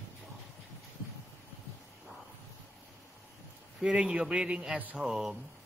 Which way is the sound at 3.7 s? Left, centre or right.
Centre.